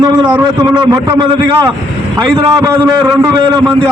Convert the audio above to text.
1969లో మొట్టమొదటిగా హైదరాబాద్లో 2000 మంది.